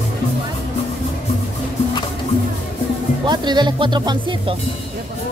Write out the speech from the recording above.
Cuatro y déles cuatro pancitos.